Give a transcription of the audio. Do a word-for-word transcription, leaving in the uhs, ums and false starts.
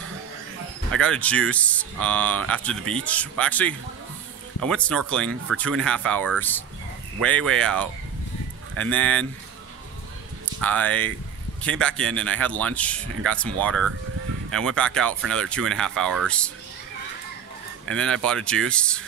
I got a juice uh, after the beach. Actually, I went snorkeling for two and a half hours, way, way out. And then I came back in and I had lunch and got some water and went back out for another two and a half hours. And then I bought a juice.